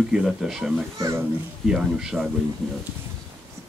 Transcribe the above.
Tökéletesen megfelelni hiányosságaink miatt.